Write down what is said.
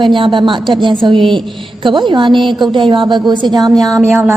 များဘက်မှ တပ်ပြန်ဆုတ်၍ ကဘော့ရွာနှင့် ကုတ်တက်ရွာဘက်ကို စစ်ကြောင်းများ မရောက်လာ။